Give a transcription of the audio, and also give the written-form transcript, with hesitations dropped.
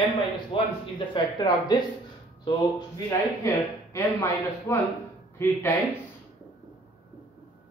M minus 1 is the factor of this. So we write here m minus 1 3 times.